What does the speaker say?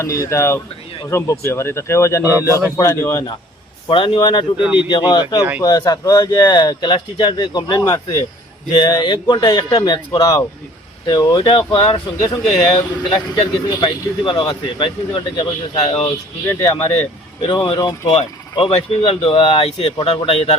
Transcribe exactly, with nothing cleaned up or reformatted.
এটা অসম্ভব ব্যাপার। এটা কেউ জানি পড়ানি হয় না, পড়ানি হয় না টোটালি। যে একটা ছাত্র যে ক্লাস টিচার যে কমপ্লেন মারছে যে এক ঘন্টায় একটা ম্যাথস করাও, তো ওইটা করার সঙ্গে সঙ্গে ক্লাস টিচার গেছে ভাইস প্রিন্সিপালের কাছে। ভাইস প্রিন্সিপালটা গিয়ে কইছে, স্টুডেন্টে আমারে এরকম এরকম কয়। ও ভাইস প্রিন্সিপাল আইছে পটার পটাই তার।